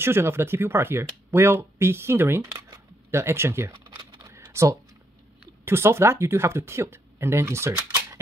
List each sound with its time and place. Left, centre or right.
0.0 s speech: right
3.7 s a sound: right
4.3 s typing: right
5.7 s speech: right
7.7 s computer keyboard: right